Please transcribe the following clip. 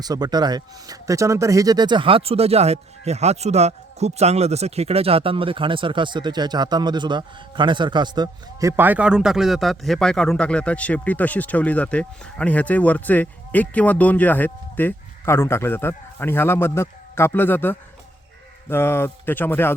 असं बटर आहे. त्याच्यानंतर हे जे त्याचे हातसुद्धा जे आहेत, हे हातसुद्धा खूप चांगलं, जसं खेकड्याच्या हातांमध्ये खाण्यासारखं असतं, त्याच्या ह्याच्या हातांमध्ये सुद्धा खाण्यासारखं असतं. हे पाय काढून टाकले जातात, हे पाय काढून टाकले जातात, शेपटी तशीच ठेवली जाते आणि ह्याचे वरचे एक किंवा दोन जे आहेत ते काढून टाकले जातात आणि ह्याला मधनं कापलं जातं. त्याच्यामध्ये.